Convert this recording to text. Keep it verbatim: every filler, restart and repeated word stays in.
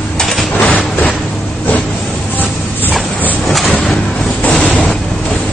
(no speech)